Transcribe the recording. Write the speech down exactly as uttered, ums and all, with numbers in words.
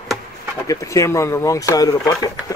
I get the camera on the wrong side of the bucket.